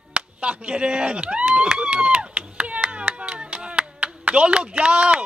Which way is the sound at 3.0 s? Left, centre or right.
Right.